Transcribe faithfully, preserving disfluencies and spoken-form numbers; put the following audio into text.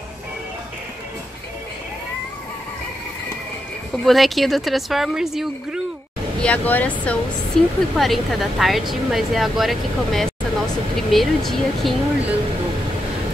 O bonequinho do Transformers e o Gru. E agora são cinco e quarenta da tarde, mas é agora que começa nosso primeiro dia aqui em Orlando.